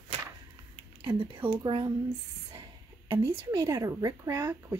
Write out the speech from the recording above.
And the Pilgrims. And these are made out of rickrack, which